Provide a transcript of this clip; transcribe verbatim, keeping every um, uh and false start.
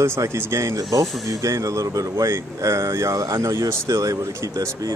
Looks like he's gained, both of you gained a little bit of weight. Uh, y'all, I know you're still able to keep that speed.